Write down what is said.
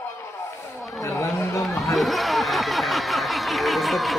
रंगमहल या ठिकाणी.